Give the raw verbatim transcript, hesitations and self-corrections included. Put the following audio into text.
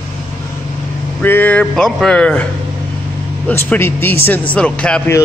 Rear bumper looks pretty decent. This little cap here.